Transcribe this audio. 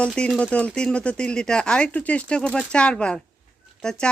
3 বোতল, 3 বোতল 3 লিটার। আর একটু চেষ্টা করবা 4বার। তা।